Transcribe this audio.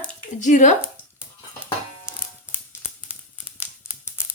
जिरं.